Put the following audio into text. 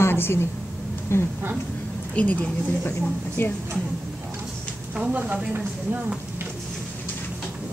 Di sini. Ini dia 454. Iya. Kamu nggak balance.